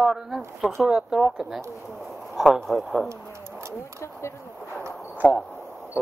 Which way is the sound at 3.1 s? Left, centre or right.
Right.